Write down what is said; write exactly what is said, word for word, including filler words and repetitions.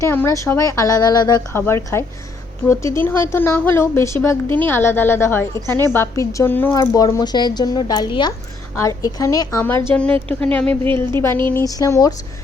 আমরা সবাই আলাদা আলাদা খাবার খাই, প্রতিদিন হয়তো না হলেও বেশিরভাগ দিনই আলাদা আলাদা হয়। এখানে বাপির জন্য আর বরমশাইয়ের জন্য ডালিয়া, আর এখানে আমার জন্য একটুখানি আমি হেলদি বানিয়ে নিয়েছিলাম ওটস।